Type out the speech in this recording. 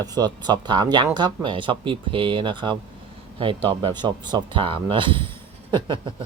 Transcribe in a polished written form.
สอบถามยังครับแหม ShopeePay นะครับ ให้ตอบแบบสอบถามนะ